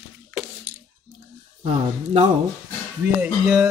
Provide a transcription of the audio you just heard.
Now we are here.